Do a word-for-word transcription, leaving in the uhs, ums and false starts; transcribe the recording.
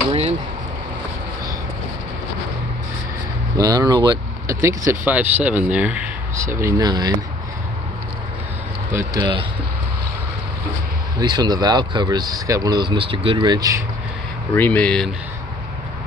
Grand. Well, I don't know what, I think it's at five seven there, seventy-nine. But uh, at least from the valve covers, it's got one of those Mister Goodwrench remand.